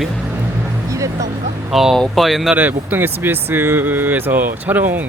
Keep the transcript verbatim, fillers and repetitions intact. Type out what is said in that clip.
이랬던가? 어, 오빠 옛날에 목동 에스비에스에서 촬영.